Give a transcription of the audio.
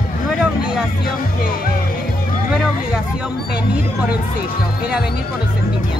No era obligación venir por el sello, era venir por el sentimiento.